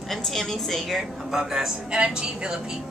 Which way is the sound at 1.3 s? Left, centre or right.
Centre.